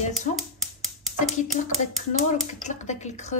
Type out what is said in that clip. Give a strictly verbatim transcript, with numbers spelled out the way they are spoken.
حتى كيطلق داك الكنور وكيطلق داك.